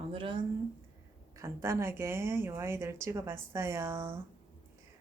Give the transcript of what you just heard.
오늘은 간단하게 이 아이들 찍어봤어요.